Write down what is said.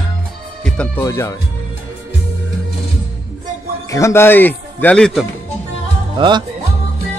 Aquí están todos llaves. ¿Qué onda ahí? ¿Ya listo? ¿Ah?